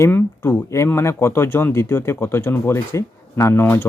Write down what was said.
M2, M মানে কতজন, দ্বিতীয়তে কতজন বলেছে না 9 জন।